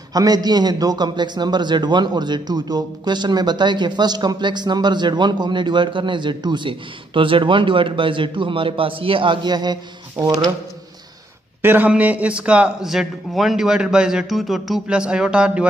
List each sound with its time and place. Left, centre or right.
0.1 s a man's voice: right
10.1 s speech: right
11.6 s a man's voice: right; by 14.8 s centre
14.9 s speech: centre